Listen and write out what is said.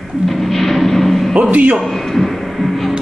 Oddio!